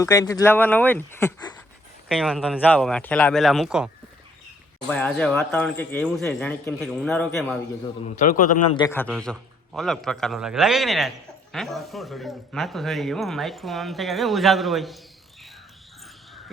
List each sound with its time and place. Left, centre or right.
0.0 s speech: centre
8.1 s a man's voice: left
8.8 s speech: centre